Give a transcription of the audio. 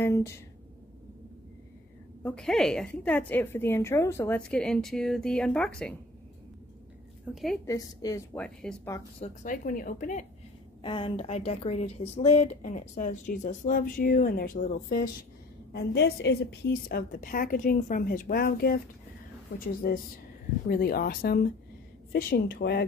And okay, I think that's it for the intro, so let's get into the unboxing. Okay, this is what his box looks like when you open it. And I decorated his lid, and it says Jesus loves you, and there's a little fish. And this is a piece of the packaging from his WOW gift, which is this really awesome fishing toy.